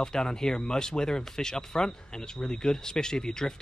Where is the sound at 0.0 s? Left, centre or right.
Left.